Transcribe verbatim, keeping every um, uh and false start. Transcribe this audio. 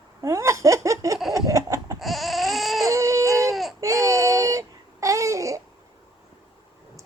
Ay.